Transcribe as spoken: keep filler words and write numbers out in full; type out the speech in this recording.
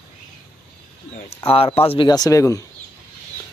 আর পাঁচ বিঘা আছে বেগুন।